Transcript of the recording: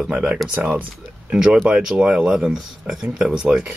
With my bag of salads. Enjoy by July 11th. I think that was like